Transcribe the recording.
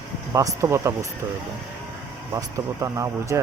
বাস্তবতা বুঝতে হইব। বাস্তবতা না বুঝে।